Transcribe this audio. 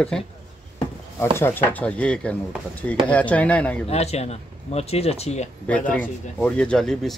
रखें। अच्छा, ये एक है नूर का, ठीक है। चाइना है ना ये भी? है चाइना, मगर चीज़ अच्छी है, बेहतरीन। और ये जाली भी।